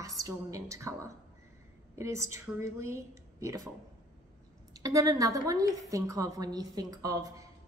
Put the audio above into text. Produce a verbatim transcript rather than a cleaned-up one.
Pastel mint color. It is truly beautiful. And then another one you think of when you think of